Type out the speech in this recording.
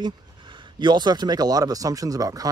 You also have to make a lot of assumptions about